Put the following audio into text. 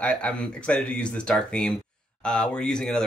I'm excited to use this dark theme. We're using another